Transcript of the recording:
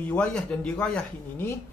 Riwayah dan dirayah ini.